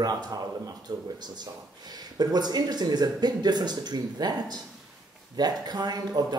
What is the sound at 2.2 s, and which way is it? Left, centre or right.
Speech, right.